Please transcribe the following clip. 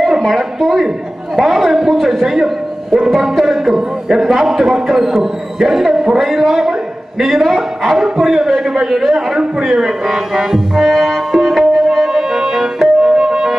மலத்தூவி மாலை பூஜை செய்யும் ஒரு பக்தருக்கும் என் நாட்டு மக்களுக்கும் எந்த குறையில்லாமல் நீதான் அருள் புரிய வேண்டும் ஐயனே, அருள் புரிய வேண்டும்.